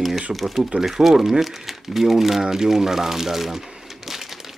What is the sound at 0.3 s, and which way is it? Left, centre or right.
Speech, centre.